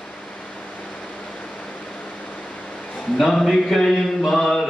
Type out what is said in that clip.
நம்பிக்கையின்.